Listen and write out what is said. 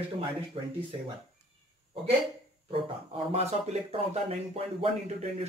To -27, okay, proton. और mass of electron होता है 9.1 into 10।